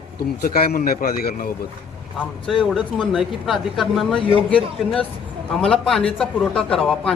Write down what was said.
तुमचं काय म्हणणं आहे प्राधिकरणाबाबत? आमचं एवढंच म्हणणं आहे की प्राधिकरणानं योग्य रीतीनं आम्हाला पाण्याचा पुरवठा करावा.